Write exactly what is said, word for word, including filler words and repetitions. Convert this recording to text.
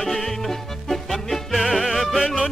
ונחיה ולא.